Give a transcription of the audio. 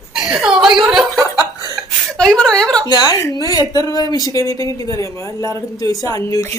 ഞാൻ ഇന്ന് എത്ര രൂപ വിഷു കൈനീട്ടം കിട്ടിയെന്ന് അറിയാമോ? എല്ലാവരുടെ ചോദിച്ചാൽ 500.